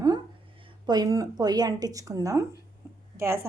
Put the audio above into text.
పొయ్యి అంటించుకుందాం. గ్యాస్.